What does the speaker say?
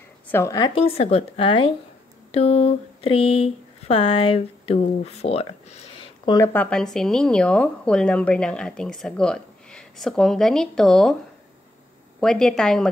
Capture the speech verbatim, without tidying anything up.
So, ang ating sagot ay two, three, five, two, four. Kung napapansin ninyo, whole number ng ating sagot. So, kung ganito, pwede tayong